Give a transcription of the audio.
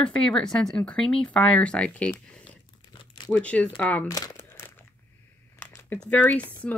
Favorite scents in Creamy Fireside Cake, which is, it's very